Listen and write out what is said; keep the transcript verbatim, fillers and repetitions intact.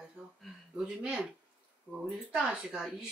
그래서 음. 요즘에 우리 식당 아저씨가.